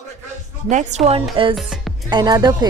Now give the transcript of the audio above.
Next one is another